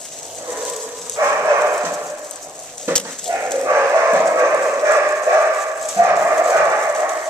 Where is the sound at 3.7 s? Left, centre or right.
Right.